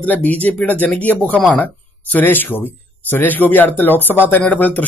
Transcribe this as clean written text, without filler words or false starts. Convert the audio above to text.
BJPയുടെ ജനകീയ മുഖമാണ് സുരേഷ് ഗോപി. സുരേഷ് ഗോപി അടുത്ത ലോക്സഭാ തെരഞ്ഞെടുപ്പിൽ.